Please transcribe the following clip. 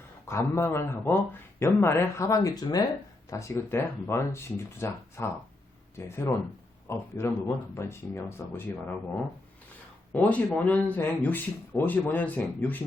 관망을 하고 연말에 하반기쯤에 다시 그때 한번 신규 투자 사업, 이제 새로운 업 이런 부분 한번 신경 써보시기 바라고, 55년생, 55년생,